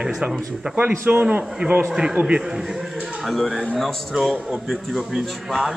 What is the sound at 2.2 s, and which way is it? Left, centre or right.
Speech, right.